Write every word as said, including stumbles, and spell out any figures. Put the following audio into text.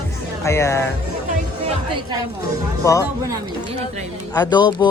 Ayan. Ito, try mo. Po? Adobo namin. Yan, try mo. Adobo.